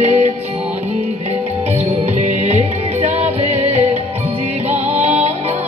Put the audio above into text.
ছন্দে চলে যাবে জীবন।